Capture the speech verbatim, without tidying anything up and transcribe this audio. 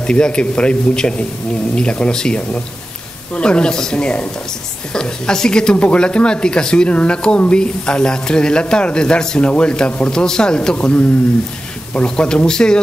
Actividad que por ahí muchos ni, ni, ni la conocían, ¿no? Bueno, Una buena oportunidad entonces. Así que esta es un poco la temática, subir en una combi a las tres de la tarde, darse una vuelta por todo Salto, con un, por los cuatro museos.